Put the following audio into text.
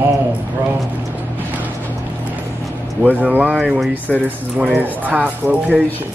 On, bro. Wasn't lying when he said this is one of his top locations.